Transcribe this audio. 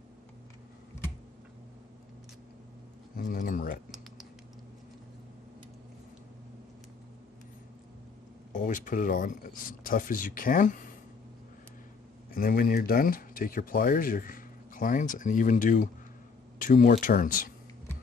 And then a marrette. Always put it on as tough as you can. And then when you're done, take your pliers, your Kleins, and even do two more turns.